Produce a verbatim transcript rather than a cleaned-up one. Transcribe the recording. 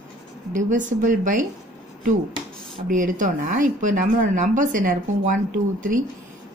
Divisible by two அப்படி எடுத்தோன்னா இப்போ நம்மளோட நம்பர்ஸ் என்ன இருக்கும்? One, two, three.